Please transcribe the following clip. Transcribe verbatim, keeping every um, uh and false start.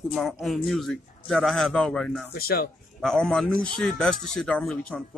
With my own music that I have out right now. For sure. Like all my new shit, that's the shit that I'm really trying to